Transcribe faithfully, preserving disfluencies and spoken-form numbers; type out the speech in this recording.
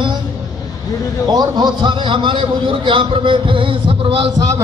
और बहुत सारे हमारे बुजुर्ग यहाँ पर बैठे हैं, सब्रवाल साहब।